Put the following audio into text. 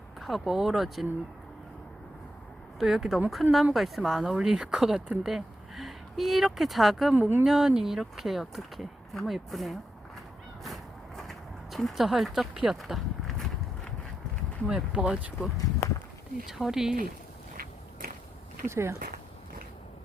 하고 어우러진, 또 여기 너무 큰 나무가 있으면 안 어울릴 것 같은데 이렇게 작은 목련이 이렇게 어떻게 너무 예쁘네요. 진짜 활짝 피었다. 너무 예뻐가지고. 이 절이 보세요.